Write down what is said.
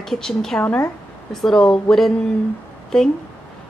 Kitchen counter, this little wooden thing.